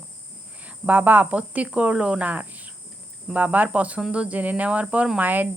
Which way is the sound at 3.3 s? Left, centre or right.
Right.